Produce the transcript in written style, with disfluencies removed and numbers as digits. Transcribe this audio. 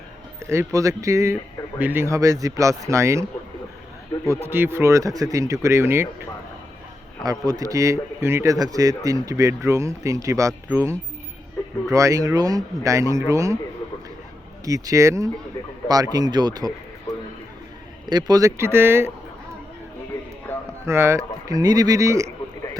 এই প্রজেক্টটির বিল্ডিং হবে G+9। প্রতিটি ফ্লোরে থাকছে তিনটি করে ইউনিট, আর প্রতিটি ইউনিটে থাকছে তিনটি বেডরুম, তিনটি bathroom, drawing room, dining room, kitchen, parking যৌথ। এই প্রজেক্টটিতে আপনারা একটি নিরিবিলি।